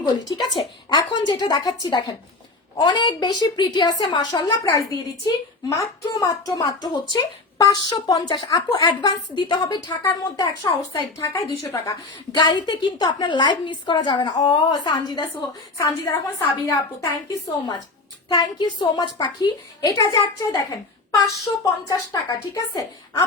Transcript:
বলি, ঠিক আছে? এখন যেটা দেখাচ্ছি দেখেন, অনেক বেশি প্রিটি আছে মাশাআল্লাহ। প্রাইস দিয়ে দিচ্ছি মাত্র মাত্র মাত্র হচ্ছে 550। আপু অ্যাডভান্স দিতে হবে, ঢাকার মধ্যে 100, আউটসাইড ঢাকায় 200 টাকা। গাড়িতে কিন্তু আপনার লাইভ মিস করা যাবে না। ও সানজিদা, সানজিদা রহমান, সাবিরা আপু, thank you so much, thank you so much পাখি। এটা যাচ্ছে দেখেন 550 টাকা, ঠিক আছে?